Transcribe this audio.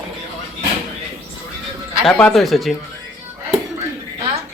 काय पाहतोय सचिन? हा?